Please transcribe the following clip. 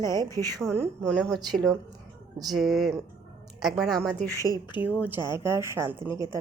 ভীষণ মনে হচ্ছিল যে একবার আমাদের সেই প্রিয় জায়গা শান্তিনিকেতন।